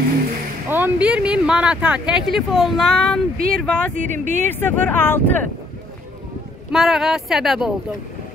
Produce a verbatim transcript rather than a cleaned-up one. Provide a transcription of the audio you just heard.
on bir min manata təklif olunan bir vaz iyirmi bir sıfır altı marağa səbəb oldu.